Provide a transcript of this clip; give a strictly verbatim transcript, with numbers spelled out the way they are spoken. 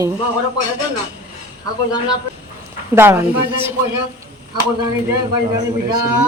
দাঁড়ান। পয়সা ঠাকুর জানি দেয়, বাড়ি জানি।